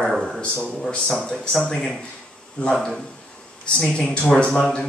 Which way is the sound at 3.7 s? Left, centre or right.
Left.